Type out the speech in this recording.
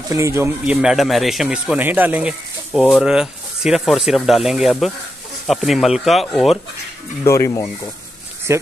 अपनी जो ये मैडम है रेशम, इसको नहीं डालेंगे और सिर्फ और सिर्फ डालेंगे अब अपनी मलका और डोरेमोन को।